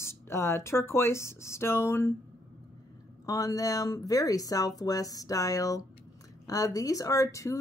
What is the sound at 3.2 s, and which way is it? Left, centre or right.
Speech, left.